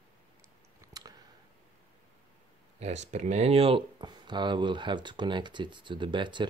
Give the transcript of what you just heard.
As per manual, I will have to connect it to the battery.